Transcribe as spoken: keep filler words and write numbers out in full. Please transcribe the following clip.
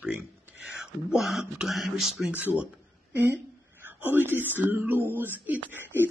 Spring. What happened to Irish Spring soap? Eh? How it is lose it, it.